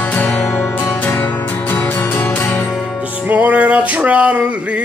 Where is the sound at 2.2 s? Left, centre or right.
Left.